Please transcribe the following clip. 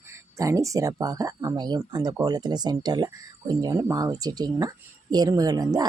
தனி சிறப்பாக அமையும். அந்த கோலத்தில் சென்டரில் கொஞ்சோண்டு மாவு வச்சுட்டிங்கன்னா எறும்புகள் வந்து.